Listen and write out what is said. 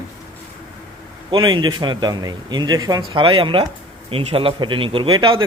কোনো ইঞ্জেকশনের দাম নেই, ইঞ্জেকশন ছাড়াই আমরা ইনশাল্লাহ ফ্যাটেনিং করবো। এটাও।